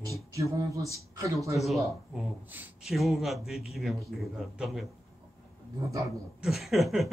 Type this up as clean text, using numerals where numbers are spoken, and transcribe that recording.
基本をしっかり押さえれば、うん、基本ができなければダメだ。ダメだ。